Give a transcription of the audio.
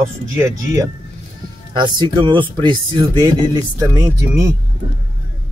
Nosso dia a dia. Assim como eu preciso dele, eles também de mim.